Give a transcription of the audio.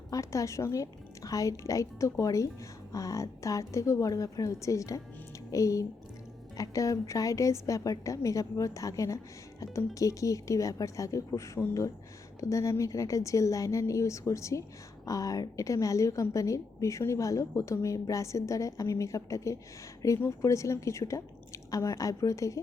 আর তার সঙ্গে হাইলাইট তো করেই, আর তার থেকেও বড় ব্যাপার হচ্ছে যেটা, এই একটা ড্রাই ড্রাইস ব্যাপারটা মেকআপের পর থাকে না, একদম কেকি একটি ব্যাপার থাকে, খুব সুন্দর। তো দেন আমি এখানে একটা jail liner use করছি, আর এটা ম্যালিও কোম্পানির, ভীষণই ভালো। প্রথমে ব্রাশের দ্বারা আমি মেকআপটাকে রিমুভ করেছিলাম কিছুটা আমার আইব্রো থেকে।